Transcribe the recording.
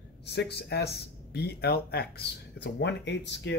6SBLX. It's a 1/8 scale.